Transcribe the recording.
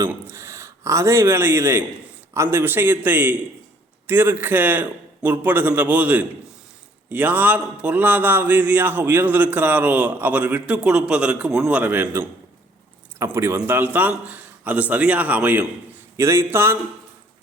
அதே வேளையிலே அந்த விஷயத்தை தீர்க்க முற்படுகின்ற போது யார் பொருளாதார ரீதியாக உயர்ந்திருக்கிறாரோ அவர் விட்டு கொடுப்பதற்கு முன்வர வேண்டும். அப்படி வந்தால்தான் அது சரியாக அமையும். இதைத்தான்.